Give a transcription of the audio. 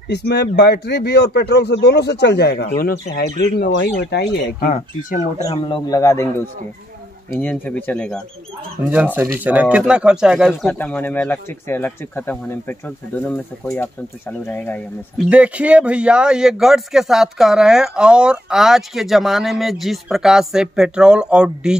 इसमें बैटरी भी और पेट्रोल से दोनों से चल जाएगा? दोनों से। हाइब्रिड में वही होता ही है कि पीछे मोटर हम लोग लगा देंगे, उसके इंजन से भी चलेगा। इंजन से भी चलेगा। कितना खर्चा आएगा इसको? खत्म होने में इलेक्ट्रिक से, इलेक्ट्रिक खत्म होने में पेट्रोल से, दोनों में से कोई ऑप्शन तो चालू रहेगा ही हमेशा। देखिए भैया, ये गट्स के साथ कह रहे हैं, और आज के जमाने में जिस प्रकार से पेट्रोल और डीजल।